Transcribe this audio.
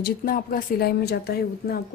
जितना आपका सिलाई में जाता है उतना आपको।